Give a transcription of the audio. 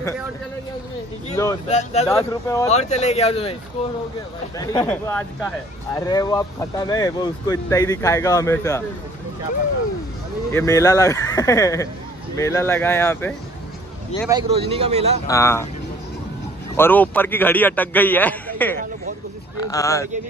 लो 10 रुपए और चले गया उसमें। स्कोर हो गया भाई। वो आज का है। अरे वो अब खत्म है, वो उसको इतना ही दिखाएगा हमेशा। ये मेला लगा है, मेला लगा है यहाँ पे। ये भाई रोजनी का मेला। हाँ, और वो ऊपर की घड़ी अटक गई है। हाँ।